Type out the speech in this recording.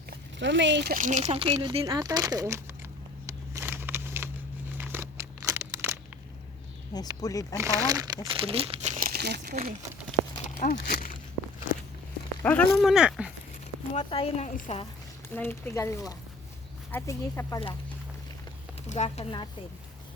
Pero may 1 kilo din ata to, oh. Nespulid. Ang tawag? Nespuli? Nespuli. Ah. Baka mo muna. Kumuha tayo ng isa, ng tigalwa. At tigisa pala. Hugasan natin.